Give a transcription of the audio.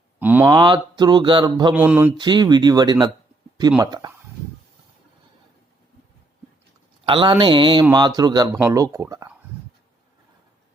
మాతృగర్భము నుంచి విడివడిన పిమ్మట, అలానే మాతృగర్భంలో కూడా.